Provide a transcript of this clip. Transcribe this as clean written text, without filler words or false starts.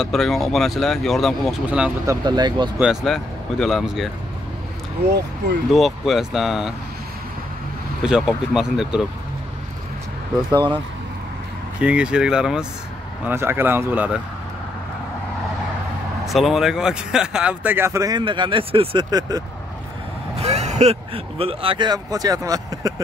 Turgan obunachilar, yordam qilmoqchi bo'lsangiz, bitta-bitta like bosib qo'yasizlar videolarimizga. Duo qilib qo'ying. Duo qilib qo'yasizlar. Ko'chaga qolib ketmasin deb turib. Do'stlar, mana keyingi sheriklarimiz mana shu akalarimiz bo'ladi. Assalomu alaykum aka. Bitta gapiring endi, qandaysiz? Aka ham qochyapman.